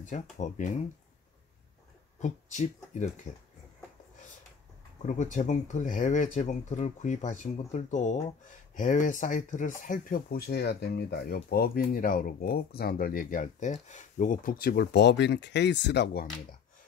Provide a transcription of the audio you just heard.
그죠? Bobbin, 북집 이렇게. 그리고 재봉틀, 해외 재봉틀을 구입하신 분들도 해외 사이트를 살펴보셔야 됩니다. 요 bobbin이라고 그러고 그 사람들 얘기할 때 요거 북집을 bobbin case라고 합니다.